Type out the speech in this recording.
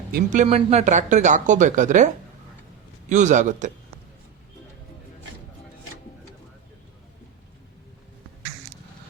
ಇಂಪ್ಲಿಮೆಂಟ್ನ ಟ್ರ್ಯಾಕ್ಟರ್ಗೆ ಹಾಕೋಬೇಕಾದ್ರೆ use ಆಗುತ್ತೆ.